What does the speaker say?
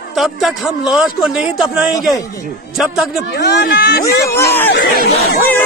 तब तक हम लाश को नहीं दफनाएंगे जब तक न पूरी।